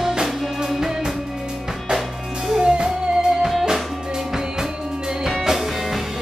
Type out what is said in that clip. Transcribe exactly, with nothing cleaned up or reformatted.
My memory suppressed, maybe many.